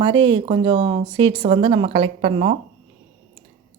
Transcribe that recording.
மாதிரி கொஞ்சம் சீட்ஸ் வந்து நம்ம கலெக்ட் பண்ணோம்.